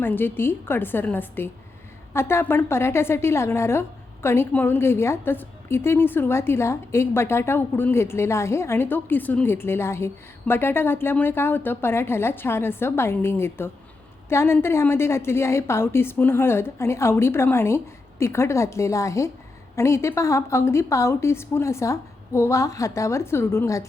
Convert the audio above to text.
म्हणजे ती कडसर नसते. आता आपण पराठ्यासाठी लागणारं कणिक मळून घेऊया. तर इथे मी सुरुवातीला एक बटाटा उकडून घेतलेला आहे आणि तो किसून घेतलेला आहे. बटाटा घातल्यामुळे काय होतं, पराठ्याला छान असं बाइंडिंग येतं. त्यानंतर ह्यामध्ये घातलेली आहे पाव टीस्पून हळद आणि आवडीप्रमाणे तिखट घातलेला आहे. आणि इथे पहा, अगदी पाव टीस्पून असा ओवा हातावर चुरडून घातला.